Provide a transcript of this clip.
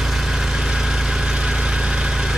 (no speech)